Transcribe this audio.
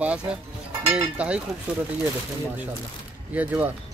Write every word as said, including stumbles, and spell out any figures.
पास है, ये इंतहाई खूबसूरत है। ये देखें माशाल्लाह, ये जवाब।